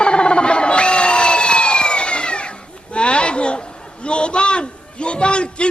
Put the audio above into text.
แหมอยู่บ้านกิน